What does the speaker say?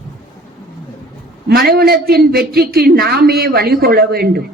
மனிதனத்தின் வெற்றிக்கு நாமே வழிகொள்ள வேண்டும்.